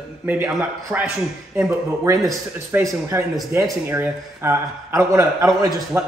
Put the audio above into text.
Maybe I'm not crashing in, but we're in this space and we're kind of in this dancing area. I don't want to just let